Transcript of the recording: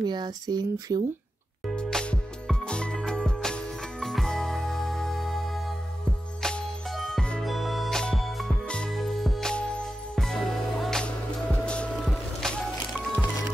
We are seeing few.